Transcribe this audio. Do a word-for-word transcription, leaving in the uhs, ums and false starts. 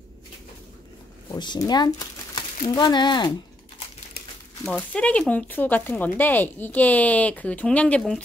보시면 이거는 뭐 쓰레기 봉투 같은 건데 이게 그 종량제 봉투.